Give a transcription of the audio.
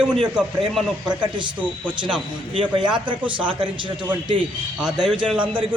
దేవుని యొక్క ప్రేమను ప్రకటిస్తూ వచ్చినాం. ఈ యొక్క యాత్రకు సహకరించినటువంటి ఆ దైవజనులందరి.